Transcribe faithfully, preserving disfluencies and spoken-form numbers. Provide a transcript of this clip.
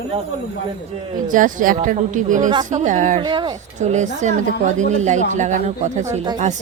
Just একটা রুটি বেলেছি আর চলে এসছে। আমাদের কদিনই লাইট লাগানোর কথা ছিল।